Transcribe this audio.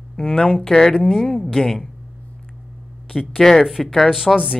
Não quer ninguém, que quer ficar sozinho.